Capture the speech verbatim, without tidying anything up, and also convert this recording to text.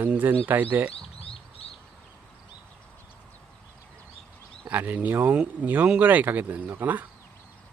安全帯であれにほん、にほんぐらいかけてんのかな。